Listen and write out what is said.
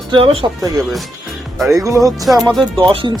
হবে সব থেকে বেস্ট। আর এগুলো হচ্ছে আমাদের 10 ইঞ্চি।